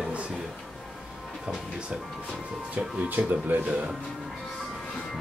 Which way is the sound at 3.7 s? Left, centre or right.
Right.